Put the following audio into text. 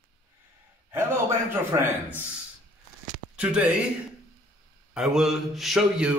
Hello banjo friends! Today I will show you